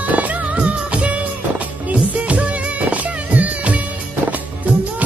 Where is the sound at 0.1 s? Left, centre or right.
Right.